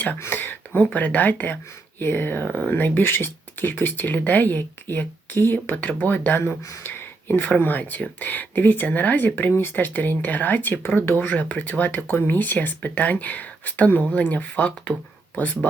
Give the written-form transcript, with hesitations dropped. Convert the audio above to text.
Тому передайте найбільшій кількості людей, які потребують дану інформацію. Дивіться, наразі при Міністерстві реінтеграції продовжує працювати комісія з питань встановлення факту позбавлення.